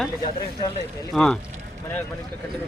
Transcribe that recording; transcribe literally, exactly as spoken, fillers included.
ಜಾತ್ರೆ ಇಷ್ಟೇ ಅಲ್ಲ. ಹಾಂ. ಮನ್ಯಾಗ ಮನೆ.